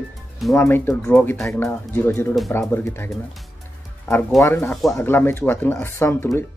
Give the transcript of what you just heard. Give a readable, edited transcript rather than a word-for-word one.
ᱱᱚᱣᱟ ᱢᱮᱪ ᱫᱚ ᱰᱨᱚ ᱜᱮ ᱛᱟᱦᱮᱸ ᱠᱟᱱᱟ, 0-0 ᱨᱮ ᱵᱟᱨᱟᱵᱟᱨ ᱜᱮ ᱛᱟᱦᱮᱸ ᱠᱟᱱᱟ᱾ ᱟᱨ ᱜᱳᱣᱟ ᱨᱮᱱ ᱟᱠᱚᱣᱟᱜ ᱟᱜᱽᱞᱟ ᱢᱮᱪ ᱠᱚ ᱜᱟᱛᱮ ᱞᱮᱱᱟ ᱟᱥᱟᱢ ᱛᱩᱞᱩᱡ᱾